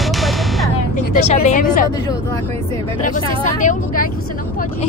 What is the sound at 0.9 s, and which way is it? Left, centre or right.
Speech, centre.